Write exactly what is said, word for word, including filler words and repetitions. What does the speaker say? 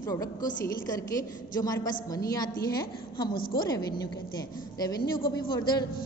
Product को cell करके जो हमारे पास मनी आती है, हम उसको रेवेन्यू कहते हैं। रेवेन्यू को भी फर्दर।